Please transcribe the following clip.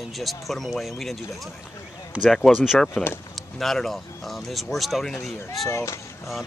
And just put them away, and we didn't do that tonight. Zach wasn't sharp tonight. Not at all. His worst outing of the year. So.